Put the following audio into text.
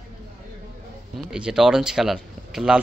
এই যেটা orange colour, এটা লাল।